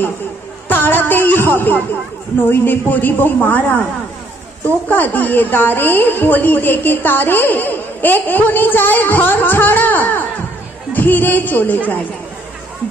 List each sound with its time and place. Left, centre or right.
0.7 s speech: left
4.8 s speech: left